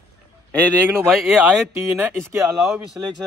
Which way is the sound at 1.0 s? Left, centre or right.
Centre.